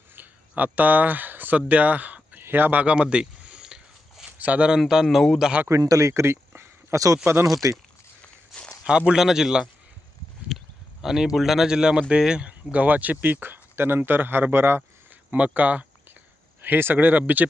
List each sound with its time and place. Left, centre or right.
0.2 s a sound: right
2.4 s a man's voice: right
2.8 s a sound: centre
4.3 s speech: right
4.8 s speech: centre
5.0 s a man's voice: centre
5.6 s speech: right
6.9 s speech: right
8.8 s speech: centre
10.5 s a sound: centre
11.0 s speech: centre
12.7 s speech: right
15.3 s speech: right